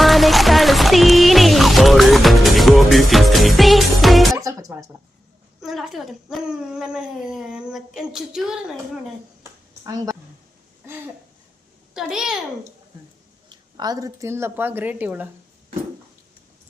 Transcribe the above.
ಕಳಿಸ್ತೀನಿ. ಗೋಬಿ ತಿನ್ಸ್ತೀನಿ. ಸ್ವಲ್ಪ ಹಚ್ಚ, ಭಾಳ ಹಚ್ಬೇಡ. ನಾನು ಲಾಸ್ಟ್ ಹೇಳ್ತೇನೆ. ನನ್ನ ಚೂರು ನಾನು ಇದು ಮಾಡ್ಯಾನ. ಹಂಗೆ. ತಡಿ. ಆದ್ರೂ ತಿನ್ಲಪ್ಪ, ಗ್ರೇಟ್ ಇವಳ.